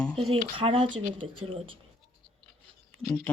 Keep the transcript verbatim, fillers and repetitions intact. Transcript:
그래서 이거 갈아주면 돼, 들어주면. 일단.